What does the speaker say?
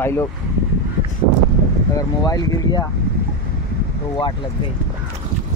भाई लोग, अगर मोबाइल गिर गया तो वाट लग गई।